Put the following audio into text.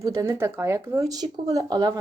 Буде не така, як ви очікували, але вона.